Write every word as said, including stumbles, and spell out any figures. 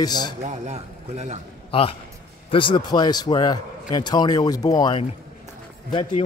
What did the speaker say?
Là, là, quella là. Ah, this is the place where Antonio was born.